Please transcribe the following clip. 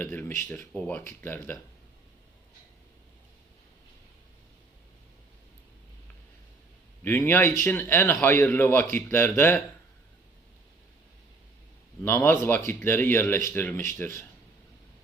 Emredilmiştir o vakitlerde. Dünya için en hayırlı vakitlerde namaz vakitleri yerleştirilmiştir.